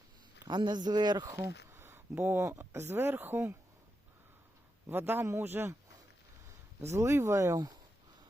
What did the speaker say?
А не зверху, бо зверху вода може зливою.